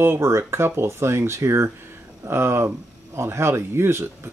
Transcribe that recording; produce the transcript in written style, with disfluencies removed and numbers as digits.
Over a couple of things here on how to use it.